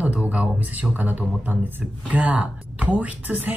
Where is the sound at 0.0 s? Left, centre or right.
Right.